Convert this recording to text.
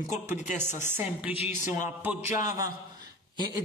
Un colpo di testa semplicissimo, appoggiava e